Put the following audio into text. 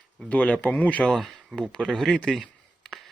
Доля помучила, був перегрітий.